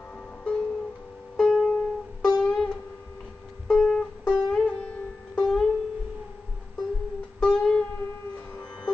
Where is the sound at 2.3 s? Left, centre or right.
Centre.